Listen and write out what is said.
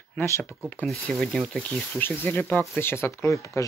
Наша покупка на сегодня вот такие суши взяли по акции. Сейчас открою и покажу.